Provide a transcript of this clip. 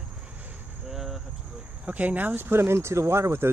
I have to look. Okay, now let's put them into the water with those.